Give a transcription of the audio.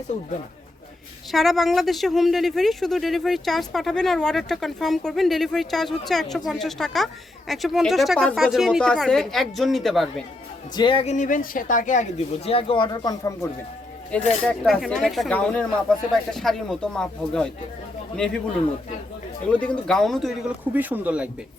উঠবে না। সারা বাংলাদেশে হোম ডেলিভারি, শুধু ডেলিভারি চার্জ পাঠাবেন আর অর্ডারটা কনফার্ম করবেন। ডেলিভারি চার্জ হচ্ছে 150 টাকা। 150 টাকা এটা 5 গজের মতো পাঠিয়ে নিতে পারবেন। আছে, একজন নিতে পারবেন। যে আগে নেবেন সে তাকে আগে দিব, যে আগে অর্ডার কনফার্ম করবেন। এই যে এটা একটা আছে, এটা একটা গাউনের মাপ আছে বা একটা শাড়ির মতো মাপ হবে হয়তো, নেভি ব্লুর মধ্যে। এগুলো দিয়ে কিন্তু গাউনও তৈরি করলে খুবই সুন্দর লাগবে।